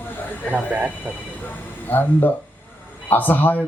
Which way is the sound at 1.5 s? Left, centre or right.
Left.